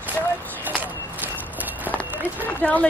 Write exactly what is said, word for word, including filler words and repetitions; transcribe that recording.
Dit vind ik wel leuk.